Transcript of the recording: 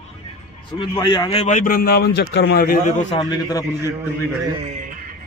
सुमित भाई आ गए भाई वृंदावन चक्कर मार के। देखो सामने की तरफ उनकी टिर्री खड़ी है।